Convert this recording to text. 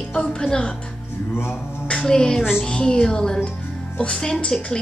Open up, clear and heal and authentically.